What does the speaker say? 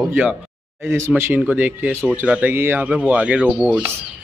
हो गया। इस मशीन को देख के सोच रहा था कि यहाँ पे वो आगे रोबोट्स।